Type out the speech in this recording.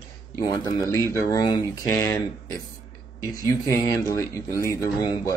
You want them to leave the room, you can. If you can't handle it, you can leave the room. But